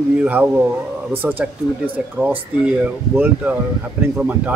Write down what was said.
You have research activities across the world happening from Antarctica.